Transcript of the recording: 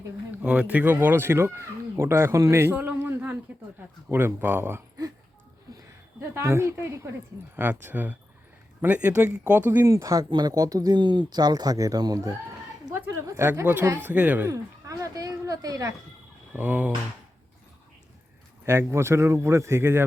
ও, এর থেকেও বড় ছিল, ওটা এখন নেই। 16 মণ ধান খেত ওটাতে। ওরে বাবা! ওটা তো আমি তৈরি করেছিলাম। আচ্ছা, মানে এটা কি কতদিন থাক, মানে কতদিন চাল থাকে এটার মধ্যে? বছরে বছর। এক বছর থেকে যাবে? আমরা তো এইগুলোতেই রাখি। ও, এক বছরের উপরে থেকে যাবে।